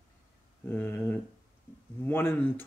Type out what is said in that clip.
1 in